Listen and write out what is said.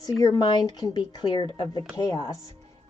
So your mind can be cleared of the chaos.